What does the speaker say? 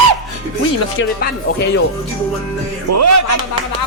วิ่งมัน skeleton โอเคอยู่ เฮ้ย ตามมาตามมาตาม